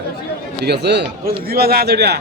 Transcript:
ঠিক আছে। দিবা।